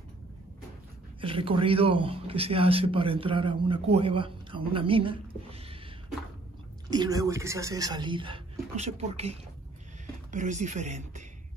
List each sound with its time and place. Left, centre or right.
1.2 s a man's voice: centre
6.9 s a man's voice: centre